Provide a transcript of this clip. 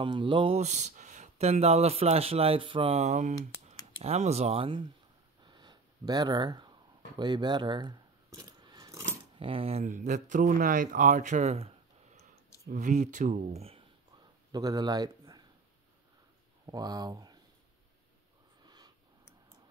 Lowe's, $10 flashlight from Amazon. Better, way better. And the ThruNite Archer V2. Look at the light. Wow.